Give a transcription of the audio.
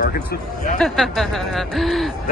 Arkansas.